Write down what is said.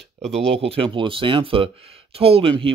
of the local temple of Santha told him he